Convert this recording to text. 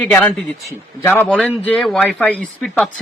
Guarantee দিচ্ছি। যারা বলেন যে ওয়াইফাই স্পিড পাচ্ছেন।